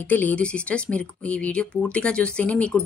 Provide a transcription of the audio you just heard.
అయితే లేదు సిస్టర్స్. మీరు ఈ వీడియో పూర్తిగా చూస్తేనే మీకు.